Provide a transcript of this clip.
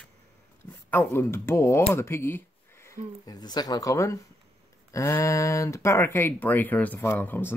Outland Boar, the piggy, is the second uncommon. And Barricade Breaker is the final uncommon. So